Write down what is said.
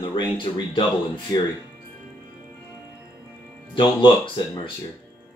The rain to redouble in fury. "Don't look," said Mercier.